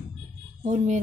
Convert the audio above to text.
और मेरा।